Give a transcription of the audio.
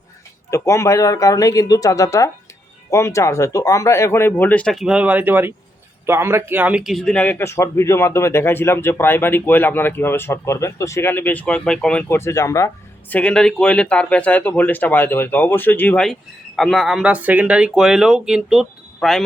তো কম বাইর হওয়ার কারণেই কিন্তু চার্জারটা কম চার্জ হয়। তো আমরা এখন এই ভোল্টেজটা কীভাবে বাড়াইতে পারি? তো আমি কিছুদিন আগে একটা শর্ট ভিডিওর মাধ্যমে দেখাইছিলাম যে প্রাইমারি কোয়েল আপনারা কীভাবে শর্ট করবেন। তো সেখানে বেশ কয়েক ভাই কমেন্ট করছে যে আমরা সেকেন্ডারি কোয়েলে তার পেঁচায় তো ভোল্টেজটা বাড়াতে পারি। তো অবশ্যই জি ভাই, আমরা সেকেন্ডারি কোয়েলেও কিন্তু প্রাইমারি।